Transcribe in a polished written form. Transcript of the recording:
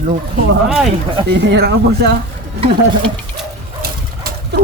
Loko ah. Tinira ka, boss ah.